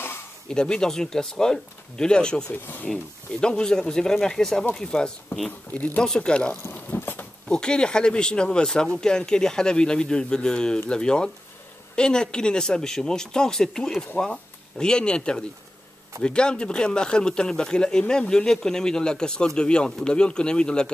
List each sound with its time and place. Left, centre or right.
0.5 s speech: centre
2.5 s speech: left
3.3 s speech: centre
5.7 s speech: left
6.7 s a sound: left
7.4 s speech: centre